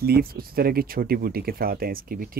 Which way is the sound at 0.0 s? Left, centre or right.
Right.